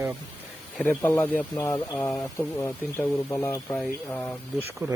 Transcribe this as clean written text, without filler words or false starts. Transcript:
খেরের পাল্লা দিয়ে আপনার এত তিনটা গরু পালা প্রায় দুষ্কর।